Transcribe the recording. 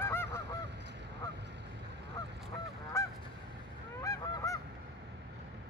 (no speech)